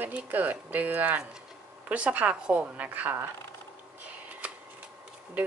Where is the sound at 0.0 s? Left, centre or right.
Right.